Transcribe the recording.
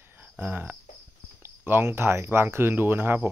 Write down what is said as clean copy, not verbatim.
ลองถ่ายกลางคืนดูนะครับผม